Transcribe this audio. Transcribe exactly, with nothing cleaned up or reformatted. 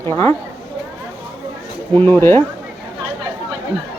பார்க்கலாம். முந்நூறு.